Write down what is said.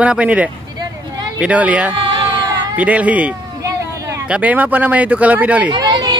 Apa ini, Dek? Pidoli ya. Pidelhi. KBM apa namanya itu kalau Pidoli?